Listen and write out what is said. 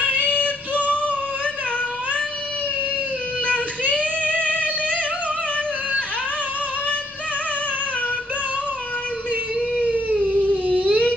والنخيل والأعناب ومن.